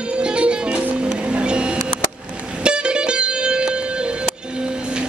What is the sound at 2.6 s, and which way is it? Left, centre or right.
Music, right.